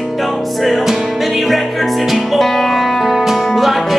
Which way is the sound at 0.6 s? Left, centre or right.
Centre.